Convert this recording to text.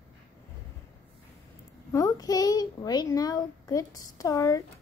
Okay, right now, good start.